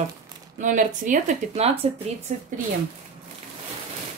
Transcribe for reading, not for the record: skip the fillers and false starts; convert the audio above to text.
Номер цвета 1533.